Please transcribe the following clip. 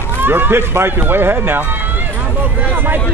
Your pitch, Mike. You're way ahead now.